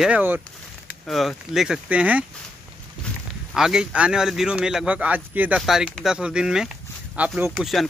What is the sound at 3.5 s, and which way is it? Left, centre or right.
Speech, centre.